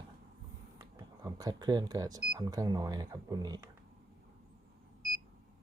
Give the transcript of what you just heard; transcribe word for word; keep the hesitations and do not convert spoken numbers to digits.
ความคลาดเคลื่อนก็จะค่อนข้างน้อยนะครับรุ่นนี้